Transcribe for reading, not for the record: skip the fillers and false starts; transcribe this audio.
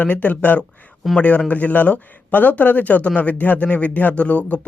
అని తెలిపారు. ఉమ్మడి వరంగల్ జిల్లాలో 10వ తరగతి చదువుతున్న విద్యార్థిని విద్యార్థులు గొప్ప.